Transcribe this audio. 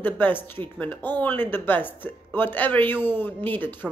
The best treatment, only the best, whatever you needed from.